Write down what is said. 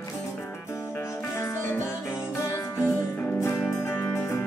I miss Alabama once again.